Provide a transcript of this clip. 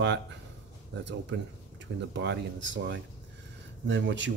That's open between the body and the slide. And then what you